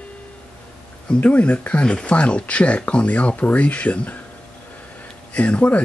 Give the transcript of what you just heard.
I'm doing a kind of final check on the operation, and what I